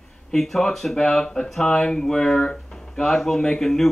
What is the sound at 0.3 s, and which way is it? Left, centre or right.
Speech, centre.